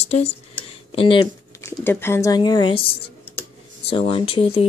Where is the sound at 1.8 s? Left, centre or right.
Centre.